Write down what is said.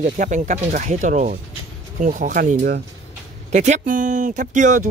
Giờ thép anh cắt anh gạch hết cho rồi, không có khó khăn gì nữa. Cái thép kia chú.